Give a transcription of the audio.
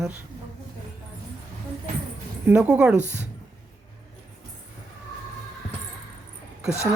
नको काढूस. कशाला?